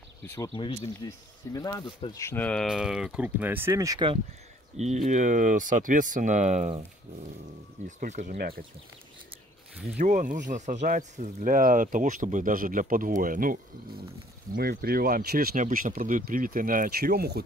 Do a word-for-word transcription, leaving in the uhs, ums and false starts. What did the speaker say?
То есть вот мы видим здесь семена, достаточно крупное семечко и, соответственно, и столько же мякоти. Ее нужно сажать для того, чтобы даже для подвоя. Ну, мы прививаем, черешни обычно продают привитые на черемуху.